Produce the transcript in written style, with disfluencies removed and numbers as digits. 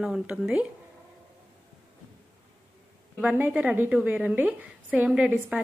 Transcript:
ఉంటుంది. ఇవన్నీ అయితే ready to wear అండి. Same day dispatch.